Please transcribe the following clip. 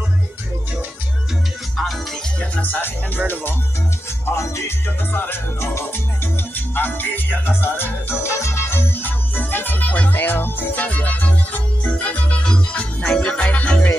Convertible. This is for sale. 9,500.